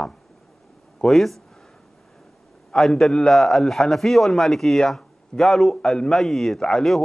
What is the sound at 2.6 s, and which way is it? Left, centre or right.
A man's voice, centre.